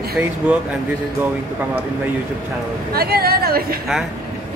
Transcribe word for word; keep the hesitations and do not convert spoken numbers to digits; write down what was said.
Facebook, and this is going to come out in my YouTube channel too. Ah, ganun. Ha?